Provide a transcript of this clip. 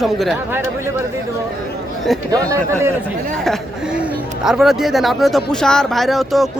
করে। তারপরে দিয়ে দেন, আপনার তো পুষার ভাইরাও তো।